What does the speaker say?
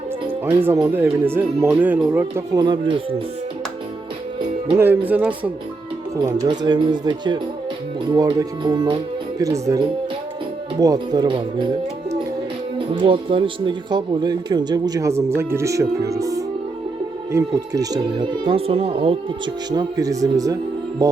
Aynı zamanda evinizi manuel olarak da kullanabiliyorsunuz. Bunu evimize nasıl kullanacağız? Evimizdeki duvardaki bulunan prizlerin bu hatları var böyle. Bu hatların içindeki kabloyla ilk önce bu cihazımıza giriş yapıyoruz. Input girişlerini yaptıktan sonra output çıkışına prizimizi.